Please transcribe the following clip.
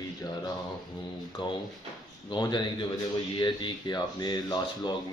जा रहा हूँ गाँव। गाँव जाने की जो वजह वो ये है जी कि आपने लास्ट व्लॉग।